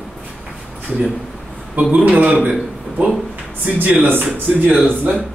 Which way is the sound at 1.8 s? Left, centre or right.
Right.